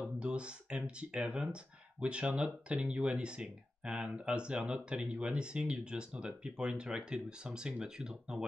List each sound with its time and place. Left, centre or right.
0.0 s speech: right